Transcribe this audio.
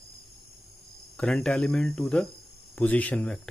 Current element to the position vector.